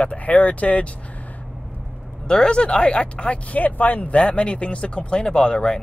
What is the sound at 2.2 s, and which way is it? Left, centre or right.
Speech, centre.